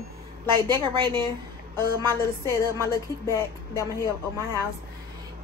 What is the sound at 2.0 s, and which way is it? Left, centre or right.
Speech, centre.